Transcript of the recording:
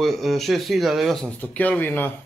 6800 Kelvina.